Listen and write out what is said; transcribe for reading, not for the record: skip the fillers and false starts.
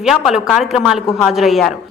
పలు కార్యక్రమాలకు హాజరయ్యారు.